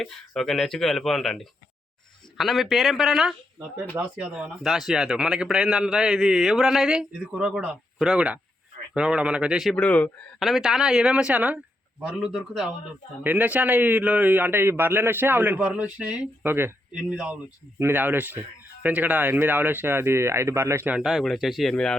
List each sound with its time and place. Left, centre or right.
0.0 s speech: centre
3.9 s speech: centre
9.7 s speech: centre
10.4 s speech: centre
12.0 s speech: centre
13.2 s speech: centre
15.5 s speech: centre
16.4 s speech: right
16.9 s speech: centre
17.7 s speech: right
20.9 s speech: centre